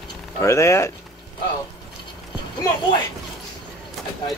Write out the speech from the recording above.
Where are they at? Uh oh. Come on, boy! I